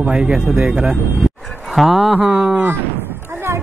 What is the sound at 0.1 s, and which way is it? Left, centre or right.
Speech, centre.